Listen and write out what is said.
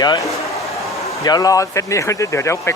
เดี๋ยวรอเซตนี้ เดี๋ยวจะไป